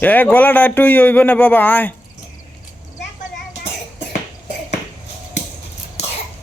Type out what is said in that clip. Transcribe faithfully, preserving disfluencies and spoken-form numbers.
এ গলাটা একটু ই হইব না বাবা, আয়।